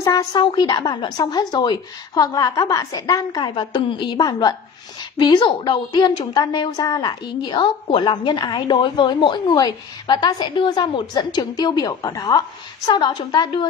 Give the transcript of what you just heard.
Ra sau khi đã bàn luận xong hết rồi, hoặc là các bạn sẽ đan cài vào từng ý bàn luận. Ví dụ đầu tiên chúng ta nêu ra là ý nghĩa của lòng nhân ái đối với mỗi người và ta sẽ đưa ra một dẫn chứng tiêu biểu ở đó. Sau đó chúng ta đưa